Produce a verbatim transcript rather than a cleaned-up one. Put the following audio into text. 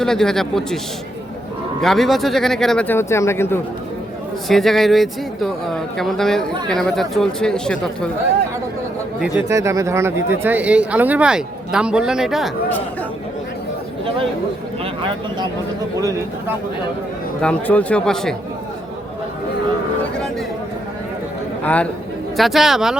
জুলাই দুই হাজার পঁচিশ গাভী বাছুর যেখানে কেনাবেচা হচ্ছে আমরা কিন্তু সে জায়গায় রয়েছি। তো আহ, কেমন দামে কেনাবেচা চলছে সে তথ্য দিতে চাই, দামে ধারণা দিতে চাই। এই আলমগীর ভাই, দাম বললেন এটা? এটা ভাই মানে আরেকজন দাম বলতে তো বলিনি, দাম বলতে হবে। দাম চলছে ওপাশে। আর চাচা ভালো।